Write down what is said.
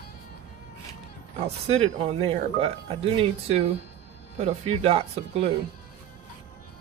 I'll sit it on there, but I do need to put a few dots of glue.